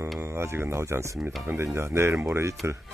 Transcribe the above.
아직은 나오지 않습니다. 근데 이제 내일 모레 이틀.